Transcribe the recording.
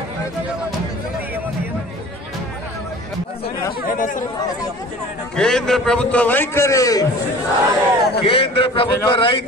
కేంద్ర ప్రభుత్వ వైఖరి, కేంద్ర ప్రభుత్వ.